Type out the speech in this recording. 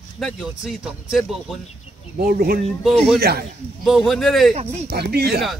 咱有志一同，这无分，无分，无分，无分那个，你啦。